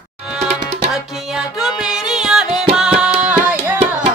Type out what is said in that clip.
अखियां को फेरियां वे माया।